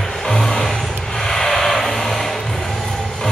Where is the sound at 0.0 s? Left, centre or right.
Centre.